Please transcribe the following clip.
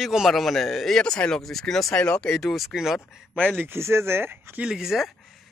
কি ক'ম আৰু, মানে এই এটা চাই লওক, স্ক্ৰীণত চাই লওক। এইটো স্ক্ৰীণত মানে লিখিছে যে, কি লিখিছে?